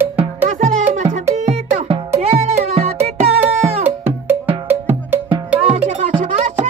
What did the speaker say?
Pásale, machantito, quiere baratito. Bache, bache, bache.